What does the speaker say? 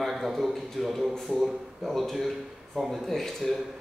Maak dat ook, ik doe dat ook voor de auteur van dit echte.